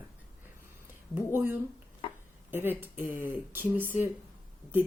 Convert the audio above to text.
Bu oyun, evet, kimisi